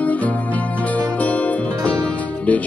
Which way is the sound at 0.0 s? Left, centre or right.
Left.